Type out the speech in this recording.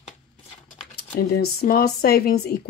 And then small savings equal.